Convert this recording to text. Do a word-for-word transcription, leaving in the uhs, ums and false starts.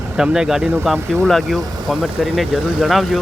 તમને ગાડીનું કામ કેવું લાગ્યું, કોમેન્ટ કરીને જરૂર જણાવજો.